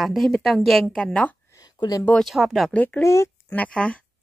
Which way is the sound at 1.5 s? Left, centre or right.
Left.